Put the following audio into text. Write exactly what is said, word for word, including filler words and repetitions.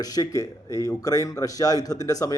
റഷ്യക്ക് ഈ Ukraine Russia യുദ്ധത്തിന്റെ സമയത്ത്.